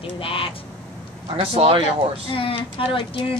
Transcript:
Do that. I'm gonna slaughter your horse. How do I do